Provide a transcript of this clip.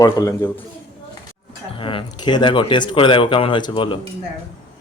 করলেন যেহেতু। হ্যাঁ, খেয়ে দেখো, টেস্ট করে দেখো কেমন হয়েছে বলো। দাঁড়াও।